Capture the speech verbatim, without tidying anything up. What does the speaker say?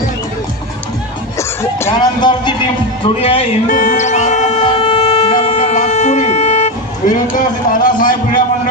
त्यानंतरची टीम जोडी आहे हिंदू सूर्य महाराणा प्रताप क्रीडा मंडळ नागपुरी विरुद्ध श्री दादासाहेब क्रीडा मंडळ.